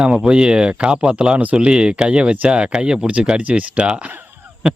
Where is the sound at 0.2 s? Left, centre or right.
Right.